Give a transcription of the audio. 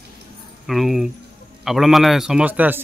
ତେଣୁ ଆପଣମାନେ ସମସ୍ତେ ଆସି।